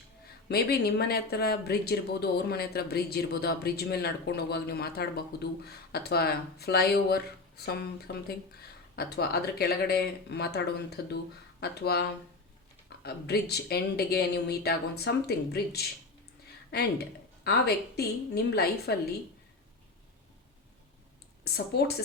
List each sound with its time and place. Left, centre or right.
0.4 s speech: left
17.4 s speech: left
21.4 s speech: left